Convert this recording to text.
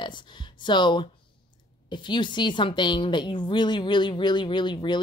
So if you see something that you really, really, really, really, really